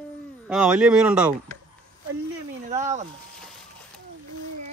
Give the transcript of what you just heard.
ആ വലിയ മീനുണ്ടാവും. വലിയ മീൻ ഇതാ വന്നു.